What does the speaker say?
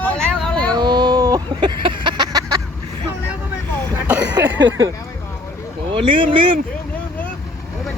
เอาแล้วเอาแล้ว โอ้ เอาแล้วก็ไม่บอกกัน โอ้ลืมลืม ลืมลืมลืม